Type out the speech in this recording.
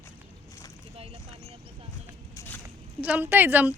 जमतंय.